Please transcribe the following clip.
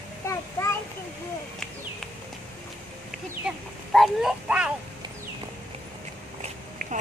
Kita.